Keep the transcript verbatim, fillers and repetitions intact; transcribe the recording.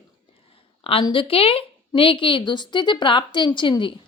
అందుకే నీకు ఈ దుస్థితి ప్రాప్తించింది.